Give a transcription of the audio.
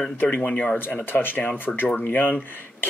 131 yards and a touchdown for Jordan Young.